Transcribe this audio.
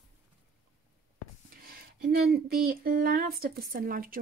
And then the last of the Sunlife